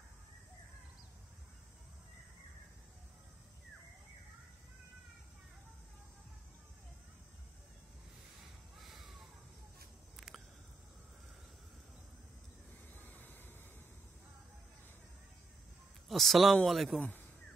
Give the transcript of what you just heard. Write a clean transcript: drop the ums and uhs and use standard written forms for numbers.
আসসালামু আলাইকুম।